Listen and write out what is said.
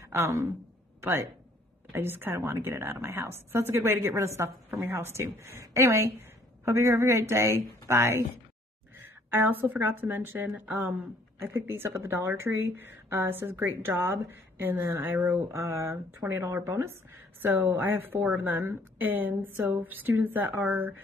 But I just kind of want to get it out of my house. So that's a good way to get rid of stuff from your house too. Anyway, hope you have a great day. Bye. I also forgot to mention, I picked these up at the Dollar Tree. It says great job. And then I wrote $20 bonus. So I have 4 of them. And so students that are